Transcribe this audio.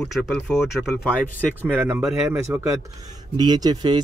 4445556 मेरा नंबर है। मैं इस वक्त DHA phase.